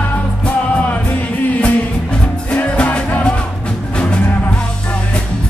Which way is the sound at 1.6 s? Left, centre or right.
Left.